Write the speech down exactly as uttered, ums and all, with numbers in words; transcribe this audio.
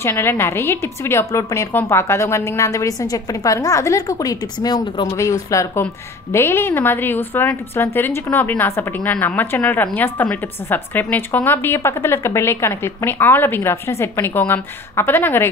சேனலில் நிறைய tips video upload பண்ணியிருக்கோம். பார்க்காதவங்க இருந்தீங்கன்னா அந்த வீடியோஸும் செக் பண்ணி பாருங்கள். அதில் இருக்கக்கூடிய டிப்ஸுமே உங்களுக்கு ரொம்பவே யூஸ்ஃபுல்லாக இருக்கும். டெய்லி இந்த மாதிரி யூஸ்ஃபுல்லான டிப்ஸ்லாம் தெரிஞ்சுக்கணும் அப்படின்னு ஆசைப்பட்டீங்கன்னா நம்ம சேனல் ரம்யாஸ் தமிழ் டிப்ஸை சப்ஸ்கிரைப் பண்ணி வச்சுக்கோங்க. அப்படியே பக்கத்தில் இருக்க பெல் ஐக்கானை கிளிக் பண்ணி ஆல் அப்படிங்கிற ஆப்ஷனை செட் பண்ணிக்கோங்க. அப்போ தான் நாங்கள்.